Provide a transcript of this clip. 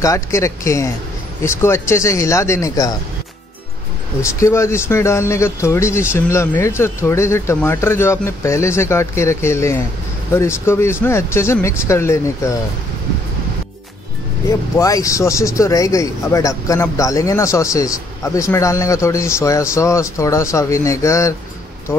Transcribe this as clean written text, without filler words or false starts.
काट के रखे हैं, इसको अच्छे से हिला देने का। उसके बाद इसमें डालने का थोड़ी सी शिमला मिर्च और थोड़े से टमाटर जो आपने पहले से काट के रखे ले हैं, और इसको भी इसमें अच्छे से मिक्स कर लेने का। ये भाई सॉसेस तो रह गई, अब ढक्कन अब डालेंगे ना सॉसेस। अब इसमें डालने का थोड़ी सी सोया सॉस, थोड़ा सा विनेगर, थोड़ा।